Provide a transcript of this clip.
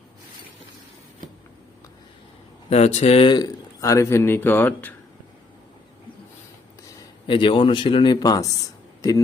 হচ্ছে আরিফের নিকট এই যে অনুশীলনী 5, 3।